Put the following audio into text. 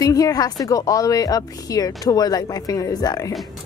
Thing here has to go all the way up here to where like my finger is at right here.